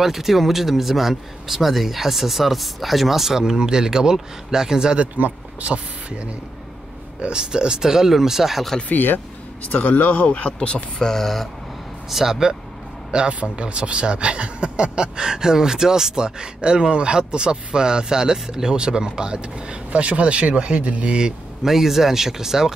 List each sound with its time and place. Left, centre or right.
0.0 s speech: centre
4.9 s speech: right
5.7 s speech: right; by 8.6 s centre
8.8 s speech: left
11.0 s speech: centre
12.1 s speech: centre
13.3 s speech: right
21.6 s speech: centre